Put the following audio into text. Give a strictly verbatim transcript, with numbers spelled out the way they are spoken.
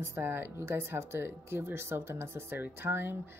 That you guys have to give yourself the necessary time.